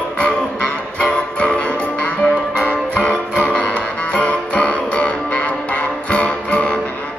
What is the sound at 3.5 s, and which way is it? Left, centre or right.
Music, left.